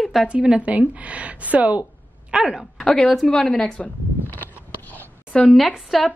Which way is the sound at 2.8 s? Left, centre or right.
Centre.